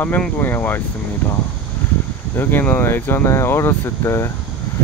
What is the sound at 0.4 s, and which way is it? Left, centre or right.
Speech, left.